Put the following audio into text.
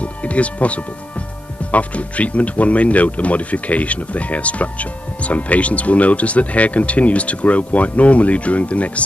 It is possible. After a treatment, one may note a modification of the hair structure. Some patients will notice that hair continues to grow quite normally during the next